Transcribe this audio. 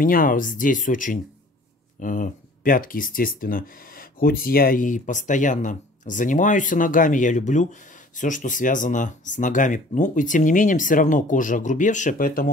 Меня здесь очень пятки, естественно. Хоть я и постоянно занимаюсь ногами, я люблю все, что связано с ногами. Ну, и тем не менее, все равно кожа огрубевшая, поэтому.